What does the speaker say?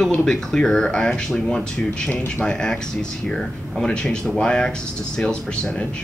A little bit clearer, I actually want to change my axes here. I want to change the y-axis to sales percentage.